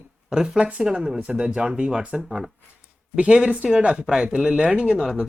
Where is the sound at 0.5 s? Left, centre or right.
Right.